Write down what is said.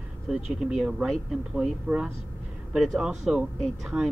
so that you can be a right employee for us. But it's also a time.